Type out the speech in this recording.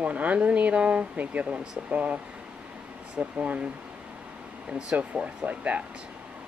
One onto the needle, make the other one slip off, slip one, and so forth like that.